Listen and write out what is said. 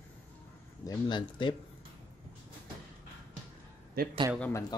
Để mình lên tiếp. Tiếp theo các mình.